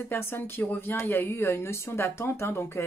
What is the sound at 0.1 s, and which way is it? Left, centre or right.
Speech, left.